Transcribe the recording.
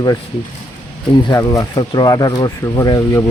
পারছি ইনশাআল্লাহ 17-18 বছর পরে।